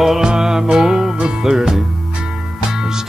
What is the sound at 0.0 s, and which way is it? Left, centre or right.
Music, centre.